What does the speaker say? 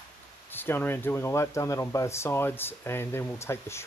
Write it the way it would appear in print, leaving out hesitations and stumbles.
Just going around doing all that, done that on both sides, and then we'll take the